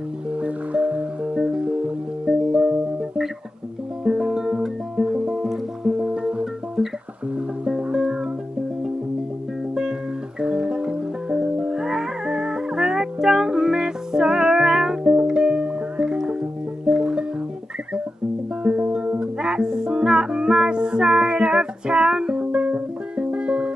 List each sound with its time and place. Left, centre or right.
0.3 s music: right
1.3 s music: right
6.1 s music: right
6.8 s music: centre
10.4 s music: centre
18.6 s music: right
22.4 s music: right